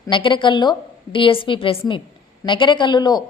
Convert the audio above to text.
నకిరేకల్లో DSP press meet. నకిరేకల్లులో.